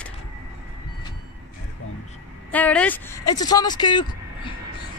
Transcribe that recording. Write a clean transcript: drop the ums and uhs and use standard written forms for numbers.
There it comes. There it is. It's a Thomas Cook.